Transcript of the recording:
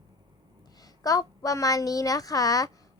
ก็ประมาณนี้นะคะ